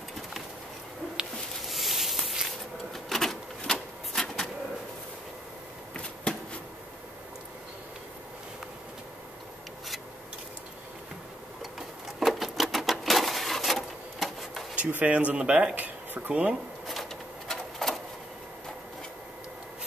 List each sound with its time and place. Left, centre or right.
1.3 s a sound: centre
2.9 s typewriter: centre
4.1 s bird: centre
12.2 s printer: centre
14.8 s speech: right
16.8 s a sound: centre